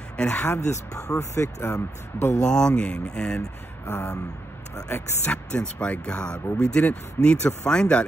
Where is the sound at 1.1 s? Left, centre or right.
Left.